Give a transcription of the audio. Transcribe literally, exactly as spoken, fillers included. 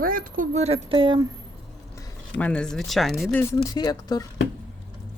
Серветку берете. У мене звичайний дезінфектор.